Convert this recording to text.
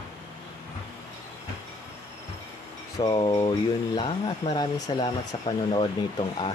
So, yun lang at maraming salamat sa panonood nitong.